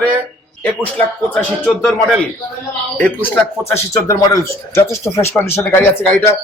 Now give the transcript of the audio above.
21,85,000, 14-র model, 21,85,000, 14-র model, যথেষ্ট fresh কন্ডিশনে গাড়ি আছে গাড়িটা।